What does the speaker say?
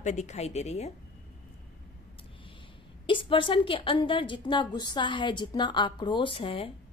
पे दिखाई दे रही है। इस पर्सन के अंदर जितना गुस्सा है, जितना आक्रोश है,